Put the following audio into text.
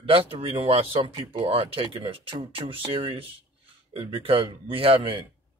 That's the reason why some people aren't taking us too serious, is because we haven't.